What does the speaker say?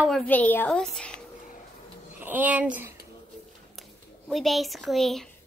Our videos, and we basically